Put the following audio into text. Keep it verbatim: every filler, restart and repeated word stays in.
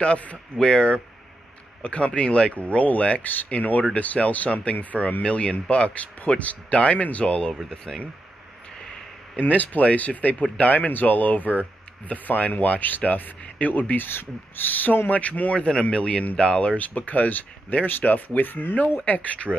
Stuff where a company like Rolex, in order to sell something for a million bucks, puts diamonds all over the thing. In this place, if they put diamonds all over the fine watch stuff, it would be so much more than a million dollars because their stuff with no extra.